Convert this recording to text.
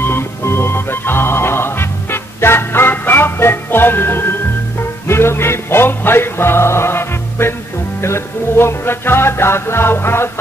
ปวงประชา จะอาสาปกป้อง เมื่อมีพ้องภัยมา เป็นสุขเถิดปวงประชาจากลาวอา